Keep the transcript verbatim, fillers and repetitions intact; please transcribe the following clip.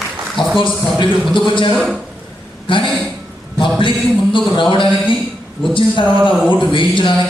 Of course public ముందుకు వచ్చారు, కానీ పబ్లిక్ ముందుకు రావడానికి, వచ్చిన తర్వాత ఓటు వేయించడానికి.